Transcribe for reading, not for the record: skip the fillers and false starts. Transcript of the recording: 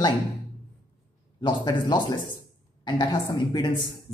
Line loss, that is lossless, and that has some impedance.